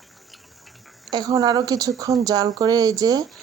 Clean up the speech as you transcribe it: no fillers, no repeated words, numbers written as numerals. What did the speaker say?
এখন আরও কিছুক্ষণ জাল করে এই যে।